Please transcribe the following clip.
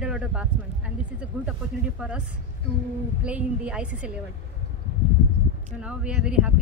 Order batsman, and this is a good opportunity for us to play in the ICC level. So now we are very happy.